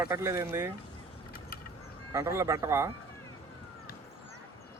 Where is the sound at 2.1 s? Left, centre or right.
Centre.